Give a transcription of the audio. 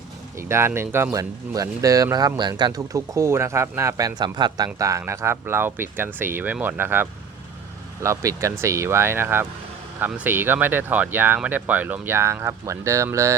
อีกด้านหนึ่งก็เหมือนเดิมนะครับ เหมือนกันทุกๆคู่นะครับ หน้าแปลนสัมผัสต่างๆนะครับ เราปิดกันสีไว้หมดนะครับ เราปิดกันสีไว้นะครับทำสีก็ไม่ได้ถอดยางไม่ได้ปล่อยลมยางครับ เหมือนเดิมเลย